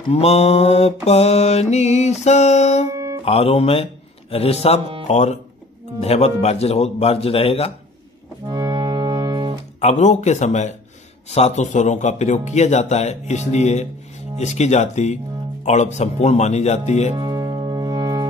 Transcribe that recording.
म प नि सा। आरोह में ऋषभ और धैवत वर्ज रहेगा। अवरोह के समय सातों स्वरों का प्रयोग किया जाता है, इसलिए इसकी जाति औड़व संपूर्ण मानी जाती है।